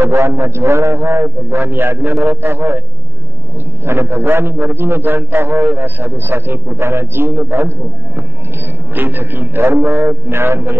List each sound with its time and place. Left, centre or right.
0.0 s a man's voice: right
3.8 s a man's voice: right
8.9 s a man's voice: right